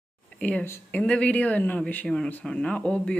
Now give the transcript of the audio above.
S, இந்த video என்ன விஷயம்னு சொன்னால், ஓபி.